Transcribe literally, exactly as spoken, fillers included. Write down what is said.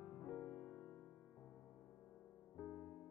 (no speech)